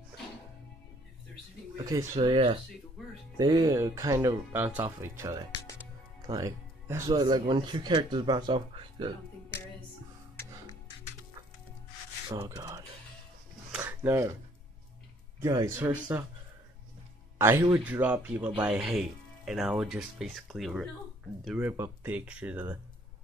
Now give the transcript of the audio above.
Okay, so yeah, they kind of bounce off of each other. Like, that's why, like, when two characters bounce off. I don't think there is. Oh god. No. Guys, first off, I would draw people that I hate, and I would just basically rip up pictures of them.